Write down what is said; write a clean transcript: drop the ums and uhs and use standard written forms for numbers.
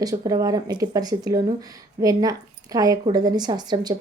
శుక్రవారం ఎట్టి పరిస్థితుల్లోనూ వెన్న కాయకూడదని శాస్త్రం.